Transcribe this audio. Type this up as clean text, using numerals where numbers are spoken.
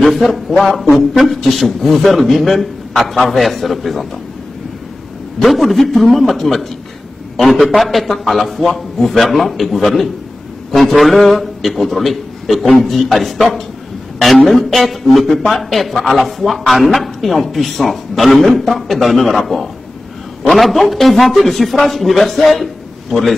De faire croire au peuple qui se gouverne lui-même à travers ses représentants. D'un point de vue purement mathématique, on ne peut pas être à la fois gouvernant et gouverné, contrôleur et contrôlé. Et comme dit Aristote, un même être ne peut pas être à la fois en acte et en puissance, dans le même temps et dans le même rapport. On a donc inventé le suffrage universel pour les